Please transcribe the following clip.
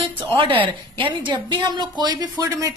Its odour, यानी जब भी हम लोग कोई भी फूड।